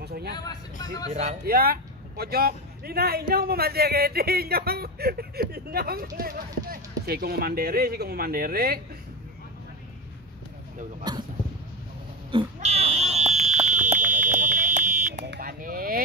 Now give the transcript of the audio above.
Musuhnya. Hirang. Iya, pojok. Ini inyong memandiri, inyong. Inyong. Sikung memandiri, sikung memandiri. Udah, udah ke atas. Ngomong panik.